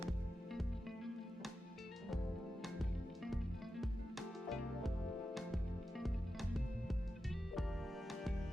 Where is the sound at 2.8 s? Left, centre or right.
Centre.